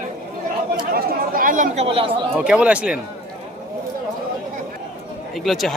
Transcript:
ও, কেবল আসলেন? এগুলো হচ্ছে।